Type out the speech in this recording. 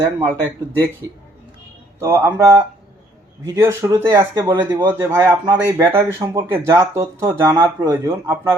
দেন মালটা একটু দেখি। তো আমরা ভিডিওর শুরুতেই আজকে বলে দিব যে ভাই, আপনার এই ব্যাটারি সম্পর্কে যা তথ্য জানার প্রয়োজন আপনারা।